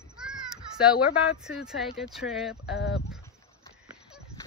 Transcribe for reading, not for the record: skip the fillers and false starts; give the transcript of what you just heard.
So we're about to take a trip up.